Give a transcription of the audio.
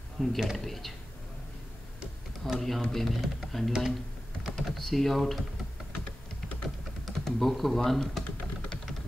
Get page, और यहाँ पे मैं end line cout book 1।